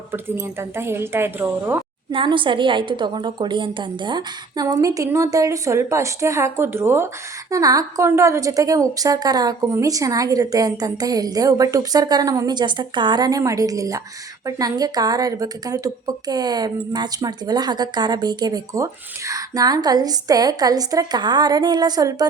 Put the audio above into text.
ಕೊಟ್ಬಿಡ್ತೀನಿ ಅಂತಂತ ಹೇಳ್ತಾಯಿದ್ರು ಅವರು. ನಾನು ಸರಿ ಆಯಿತು ತೊಗೊಂಡೋಗಿ ಕೊಡಿ ಅಂತಂದೆ. ನಮ್ಮ ಮಮ್ಮಿ ತಿನ್ನು ಅಂತ ಹೇಳಿ ಸ್ವಲ್ಪ ಅಷ್ಟೇ ಹಾಕಿದ್ರು. ನಾನು ಹಾಕ್ಕೊಂಡು ಅದ್ರ ಜೊತೆಗೆ ಉಪ್ಸಾರು ಖಾರ ಹಾಕು ಮಮ್ಮಿ, ಚೆನ್ನಾಗಿರುತ್ತೆ ಅಂತಂತ ಹೇಳಿದೆ. ಬಟ್ ಉಪ್ಸಾರು ಖಾರ ನಮ್ಮ ಮಮ್ಮಿ ಜಾಸ್ತಿ ಖಾರನೇ ಮಾಡಿರಲಿಲ್ಲ. ಬಟ್ ನನಗೆ ಖಾರ ಇರಬೇಕು, ಯಾಕಂದರೆ ತುಪ್ಪಕ್ಕೆ ಮ್ಯಾಚ್ ಮಾಡ್ತೀವಲ್ಲ, ಹಾಗಾಗಿ ಖಾರ ಬೇಕೇ ಬೇಕು. ನಾನು ಕಲಿಸ್ದೆ, ಕಲಿಸಿದ್ರೆ ಖಾರನೇ ಇಲ್ಲ ಸ್ವಲ್ಪ.